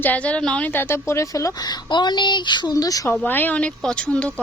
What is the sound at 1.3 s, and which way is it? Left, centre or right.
Speech, left.